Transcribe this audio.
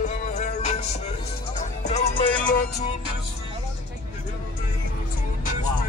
Wow.